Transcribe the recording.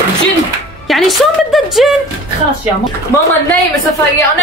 جن. يعني شلون بدها تجن؟ خلص يا ماما، ماما نايمة سفرية.